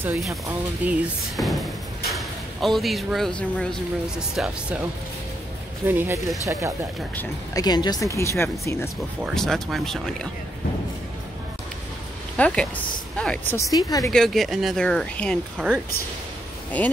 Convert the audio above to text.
So you have all of these rows and rows and rows of stuff. So then you head to the checkout that direction. Again, just in case you haven't seen this before, so that's why I'm showing you. Okay, all right, so Steve had to go get another hand cart. I ended